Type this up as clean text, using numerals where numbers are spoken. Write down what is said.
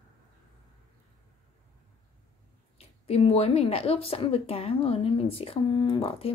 Vì muối mình đã ướp sẵn với cá rồi nên mình sẽ không bỏ thêm.